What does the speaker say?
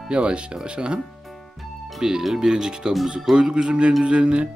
Yavaş yavaş. Aha. Birinci kitabımızı koyduk üzümlerin üzerine.